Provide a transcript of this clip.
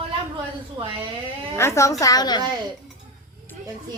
ร่ำรวยสวย อ่ะสองสาวน่ะ จังซี่